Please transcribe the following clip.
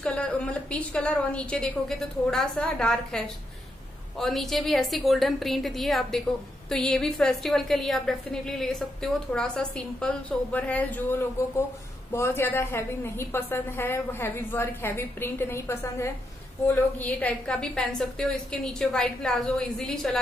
Colour मतलब peach colour, और नीचे देखोगे तो थोड़ा सा डार्क है और नीचे भी ऐसी गोल्डन प्रिंट दी है, आप देखो। तो ये भी फेस्टिवल के लिए आप डेफिनेटली ले सकते हो। थोड़ा सा सिंपल सोबर है, जो लोगों को बहुत ज्यादा हैवी नहीं पसंद है, heavy work heavy print नहीं पसंद है, वो लोग ये टाइप का भी पहन सकते हो। इसके नीचे white palazzo easily चला।